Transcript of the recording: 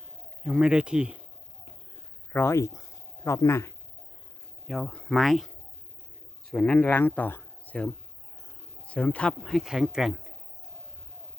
ยังไม่ได้ที่ รออีกรอบหน้า เดี๋ยวไม้ ส่วนนั้นล้างต่อเสริมทับให้แข็งแกร่ง